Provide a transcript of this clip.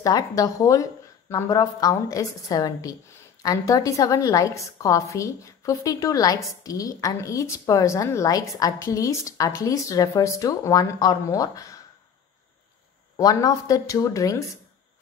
That the whole number of count is 70. And 37 likes coffee, 52 likes tea, and each person likes at least refers to one or more, one of the two drinks.